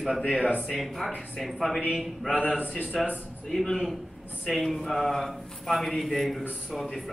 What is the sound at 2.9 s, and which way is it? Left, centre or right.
Speech, centre.